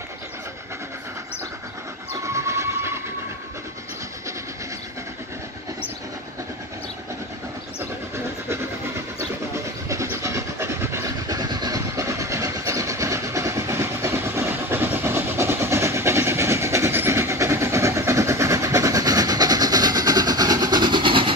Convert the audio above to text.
(no speech)